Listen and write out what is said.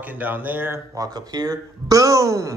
Down there, walk up here, boom!